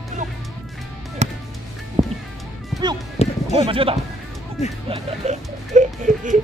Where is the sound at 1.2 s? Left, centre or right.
Centre.